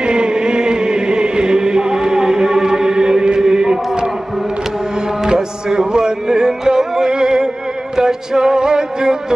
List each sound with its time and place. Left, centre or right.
0.0 s chant: right
5.2 s music: right